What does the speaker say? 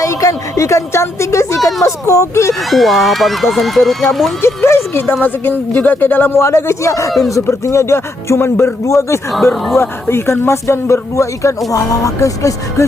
Ikan cantik guys, ikan mas koki. Wah, pantasan perutnya buncit guys. Kita masukin juga ke dalam wadah guys ya. Dan sepertinya dia cuman berdua guys, berdua ikan mas dan berdua ikan. Wah, wah, wah guys, guys, guys.